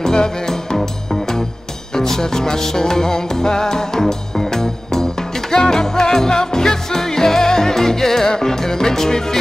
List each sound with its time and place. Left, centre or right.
0.0 s music: centre
2.0 s music: centre